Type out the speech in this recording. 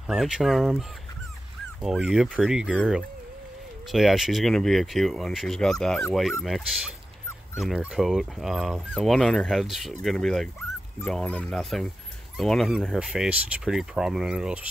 Hi, Charm. Oh, you a pretty girl. So yeah, she's gonna be a cute one. She's got that white mix in her coat. The one on her head's gonna be like gone and nothing. The one on her face, it's pretty prominent. It'll